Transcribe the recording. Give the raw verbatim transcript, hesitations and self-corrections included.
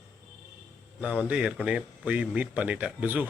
நான் வந்து ஏற்கனவே போய் மீட் பண்ணிட்டேன். பிசு.